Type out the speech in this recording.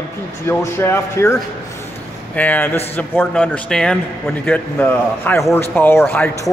PTO shaft here. And this is important to understand when you get in the high horsepower, high torque.